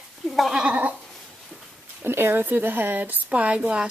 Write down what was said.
An arrow through the head, spyglass.